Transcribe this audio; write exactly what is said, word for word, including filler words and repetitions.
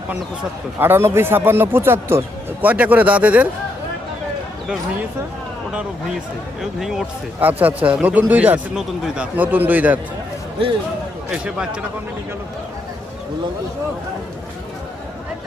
ছাপ্পান্ন পঁচাত্তর। আটানব্বই ছাপান্ন পঁচাত্তর। কয়টা করে দাঁত এদের? ওটা ভেঙেছে, ওটারও ভেঙেছে, এও ভেঙে উঠছে। আচ্ছা আচ্ছা, নতুন দুই দাঁত। ভেঙেছে, নতুন দুই দাঁত। নতুন দুই দাঁত। এসে বাচ্চাটা কমে নিয়ে গেল।